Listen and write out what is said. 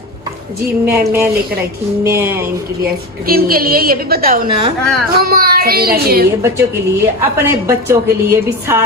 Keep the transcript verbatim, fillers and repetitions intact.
जी मैं मैं लेकर आई थी, मैं इनके लिए आइसक्रीम। किन के लिए ये भी बताओ ना। हमारे सवेरा के लिए, बच्चों के लिए, अपने बच्चों के लिए भी साथ।